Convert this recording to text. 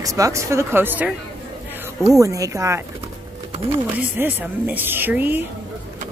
$6 for the coaster. Ooh, and they got, ooh, what is this? A mystery?